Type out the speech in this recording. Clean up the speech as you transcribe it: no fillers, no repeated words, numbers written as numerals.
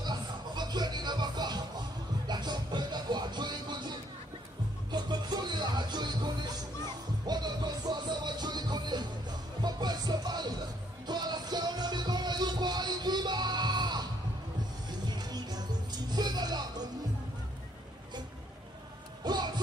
Makeni na maka. Nachopenda kwa ajui kuji. Toto mzuri la ajui kuni. Watoto swaza wajui kuni. Mapenzi mbali. Mtu anasikia mikono yuko Alikiba. Sing along. 1,